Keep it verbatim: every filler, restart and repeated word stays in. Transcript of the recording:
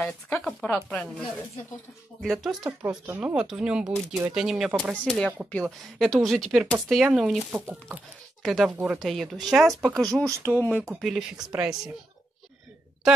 Как аппарат правильно называется? Для тостов. Для тостов просто. Ну вот в нем будет делать. Они меня попросили, я купила. Это уже теперь постоянная у них покупка, когда в город я еду. Сейчас покажу, что мы купили в Фикс Прайсе.